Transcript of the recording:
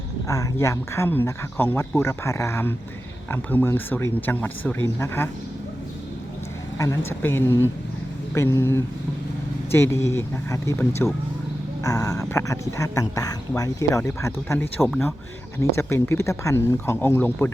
ยามค่ำนะคะของวัดบูรพาราม อำเภอเมืองสุรินทร์จังหวัดสุรินทร์นะคะ อันนั้นจะเป็น เจดีย์นะคะที่บรรจุ พระอธิธาตุต่างๆ ไว้ที่เราได้พาทุกท่านได้ชมเนาะอันนี้จะเป็นพิพิธภัณฑ์ขององค์หลวงปู่